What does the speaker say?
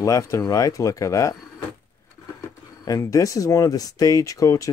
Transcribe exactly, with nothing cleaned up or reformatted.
Left and right, look at that. And this is one of the stagecoaches.